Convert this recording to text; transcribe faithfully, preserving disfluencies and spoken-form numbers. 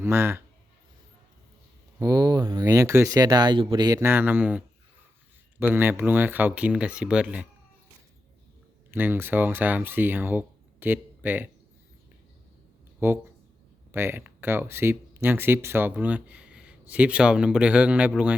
มา โอ้ยก็ยังคือเสียดายอยู่บ่ได้เฮ็ดนานำหมู่ เบิ่งแหน่ปะลุงเอ้ยข้าวกินก็สิเบิดเลย หนึ่งสองสามสี่ห้าหกเจ็ดแปด หก แปดเก้าสิบยังสิบสอบปะลุงเอ้ย สิบสอบนั่นบ่ได้เฮิงได้ปะลุงเอ้ย